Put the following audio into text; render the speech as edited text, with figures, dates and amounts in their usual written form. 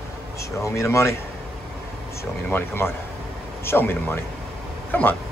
Show me the money. Show me the money. Come on. Show me the money. Come on.